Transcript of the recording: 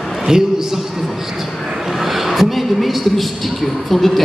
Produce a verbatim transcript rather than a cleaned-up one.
Heel zachte vacht. Voor mij de meest rustieke van de tijd.